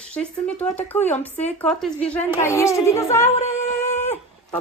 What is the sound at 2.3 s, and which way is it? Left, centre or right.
Speech, centre.